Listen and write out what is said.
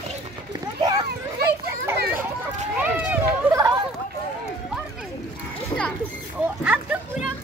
अब तो पूरा।